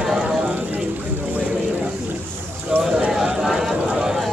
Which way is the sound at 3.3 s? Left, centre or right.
Centre.